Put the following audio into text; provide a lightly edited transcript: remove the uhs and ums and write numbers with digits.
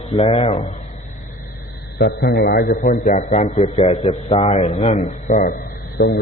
แล้ว สัตว์ทั้งหลายจะพ้นจากการเกิดแก่เจ็บตายนั่นก็ทรง